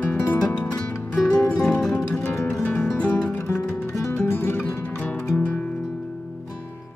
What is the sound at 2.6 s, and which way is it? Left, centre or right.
Music, left.